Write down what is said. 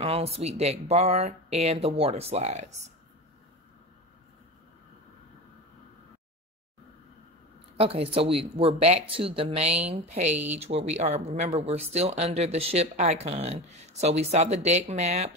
Own SuiteDeck bar and the water slides. Okay, so we're back to the main page where we are. Remember, we're still under the ship icon. So we saw the deck map.